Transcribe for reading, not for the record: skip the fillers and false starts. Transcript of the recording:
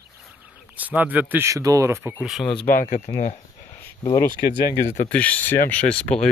Цена 2000 долларов по курсу Нацбанка, это на белорусские деньги где-то тысяч 7, 6,5.